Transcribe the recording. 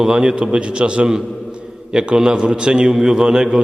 To będzie czasem jako nawrócenie umiłowanego.